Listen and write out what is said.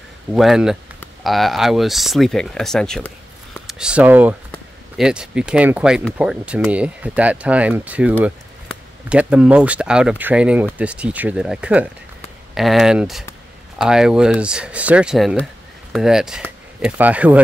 when I was sleeping, essentially. So it became quite important to me at that time to get the most out of training with this teacher that I could. And I was certain that if I